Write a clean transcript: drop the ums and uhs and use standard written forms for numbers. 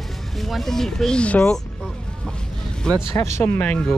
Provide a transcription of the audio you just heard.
We want to be famous. So let's have some mango.